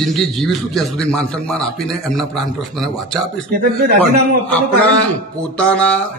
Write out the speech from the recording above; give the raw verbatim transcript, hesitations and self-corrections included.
જિંદગી જીવીશું ત્યાં સુધી માન સન્માન આપીને એમના પ્રાણ પ્રશ્નને વાચા આપીશું. કેતનભાઈ, પણ રાજીનામું આપવાનું આપણા કારણ શું? પોતાના.